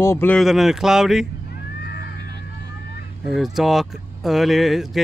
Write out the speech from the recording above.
More blue than cloudy. It was dark earlier, it's